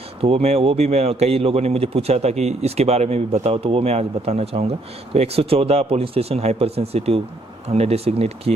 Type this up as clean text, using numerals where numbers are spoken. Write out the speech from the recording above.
तो वो भी मैं, कई लोगों ने मुझे पूछा था कि इसके बारे में भी बताओ, तो वो मैं आज बताना चाहूँगा। तो 114 polling station hyper sensitive हमने डेसिग्नेट किए।